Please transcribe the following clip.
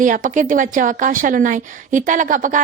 అపకీర్తి వచ్చే అవకాశాలున్నాయి. ఇతరులకు అపకారం.